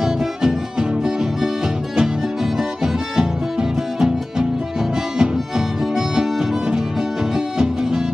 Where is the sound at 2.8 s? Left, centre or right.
Centre.